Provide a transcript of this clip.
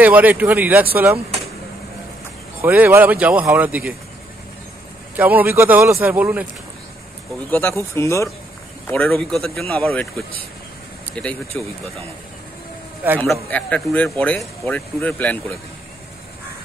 এবারে একটুখানি রিল্যাক্স হলাম, হয়ে এবার আমি যাবো হাওড়ার দিকে। কেমন অভিজ্ঞতা হলো স্যার বলুন একটু। অভিজ্ঞতা খুব সুন্দর, পরের অভিজ্ঞতার জন্য আবার ওয়েট করছি, এটাই হচ্ছে অভিজ্ঞতা আমাদের। আমরা একটা ট্যুরের পরে পরের ট্যুরের প্ল্যান করে ফেলি।